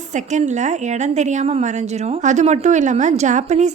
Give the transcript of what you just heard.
செகண்டில் இடம் தெரியாமல் மறைஞ்சிரும். அது மட்டும் இல்லாமல் ஜாப்பனீஸ்.